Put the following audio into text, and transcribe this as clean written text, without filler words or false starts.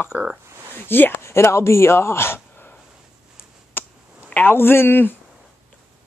Yeah, and I'll be, Alvin.